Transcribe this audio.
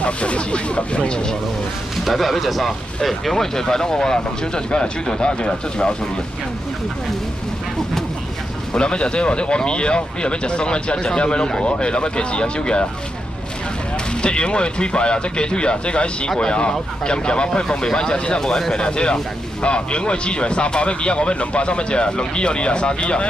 感谢你支持，感谢你支持。来，阁来欲食啥？欸，原味腿排拢予我啦，两手做一个来，手提头过来，做一个好处理。有人欲食这无？这原味的哦，你若欲食酸的，食食遐欲拢无哦。欸，人欲客钱啊，收起来啊。这原味腿排啊，这鸡腿啊，这共生过啊，咸咸啊，配饭袂歹食，真正无爱骗啊，这啦。啊，原味鸡腿300欲支啊，5欲200，怎欲食？2支予你啦，3支啊。